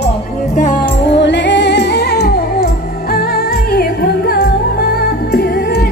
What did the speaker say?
คือเก่าแล้ว อายควงเขามาเดือน